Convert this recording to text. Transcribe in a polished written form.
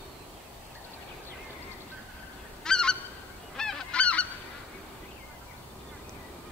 (no speech)